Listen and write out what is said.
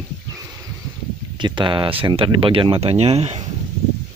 Kita senter di bagian matanya.